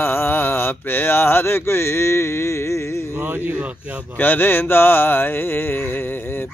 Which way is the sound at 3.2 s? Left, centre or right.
Right.